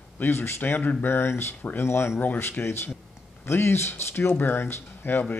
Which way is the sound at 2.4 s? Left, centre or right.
Left.